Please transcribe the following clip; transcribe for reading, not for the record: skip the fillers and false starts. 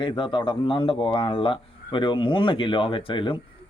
ഇത് തുടർന്നുകൊണ്ട് പോകാനുള്ള ഒരു 3 കിലോ വെച്ചെങ്കിലും.